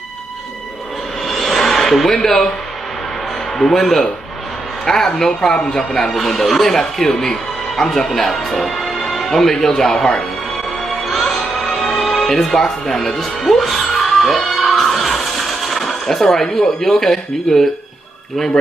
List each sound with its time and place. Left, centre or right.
1.2 s a sound: centre
3.5 s speech: centre
10.9 s music: centre